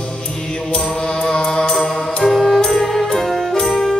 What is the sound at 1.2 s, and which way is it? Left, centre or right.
Music, centre.